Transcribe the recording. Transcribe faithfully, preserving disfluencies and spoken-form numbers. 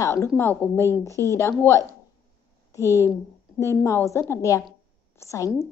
Nước màu của mình khi đã nguội thì nên màu rất là đẹp, sánh.